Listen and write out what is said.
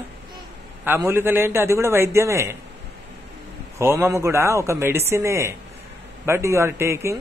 ఆ మూలికలు ఏంటి? అది కూడా వైద్యమే. హోమము కూడా ఒక మెడిసినే. But you are taking.